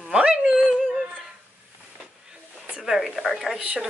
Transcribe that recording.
Morning! It's very dark. I should have